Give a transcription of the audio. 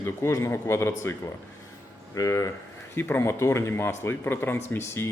До кожного квадроцикла. І про моторні масла, і про трансмісійні.